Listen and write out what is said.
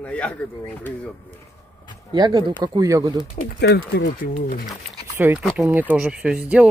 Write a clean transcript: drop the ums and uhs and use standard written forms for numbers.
На ягоду он грызет, блядь. Ягоду? Какую ягоду? Все, и тут он мне тоже все сделал.